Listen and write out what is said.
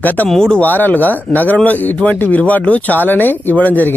గత 3 వారాలుగా నగరంలో ఇటువంటి రివార్డులు చాలానే ఇవ్వడం జరిగింది.